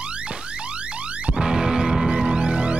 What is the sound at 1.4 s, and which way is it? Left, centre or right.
Music, centre.